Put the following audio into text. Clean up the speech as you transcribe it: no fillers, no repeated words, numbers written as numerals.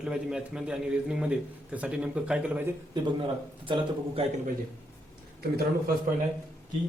पाहिजे मॅथ्समध्ये आणि रिझनिंगमध्ये, त्यासाठी नेमकं काय केलं पाहिजे ते बघणार आहोत. तर चला तर बघू काय केलं पाहिजे. तर मित्रांनो, फर्स्ट पॉईंट आहे की